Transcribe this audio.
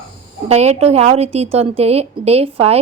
Diet ಯಾವ ರೀತಿ ಇತ್ತು ಅಂತೇಳಿ ಡೇ 5.